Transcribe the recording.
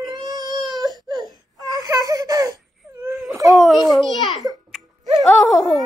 Oh. Oh.